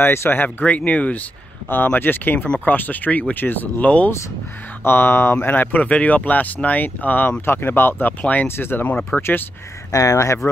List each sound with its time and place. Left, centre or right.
0.0 s speech: left
8.2 s speech: left
8.5 s speech: left
9.1 s speech: centre
9.8 s speech: left